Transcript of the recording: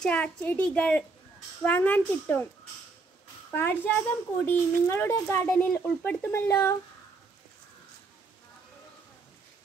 ചെടികൾ വാങ്ങാൻ കിട്ടും. പാരിജാതം കൂടി നിങ്ങളുടെ ഗാർഡനിൽ ഉൾപ്പെടുത്തുമല്ലോ.